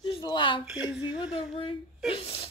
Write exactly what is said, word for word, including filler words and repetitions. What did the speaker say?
Just laugh, Casey. What the frick?